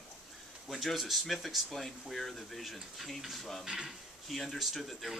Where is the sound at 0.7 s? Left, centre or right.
Centre.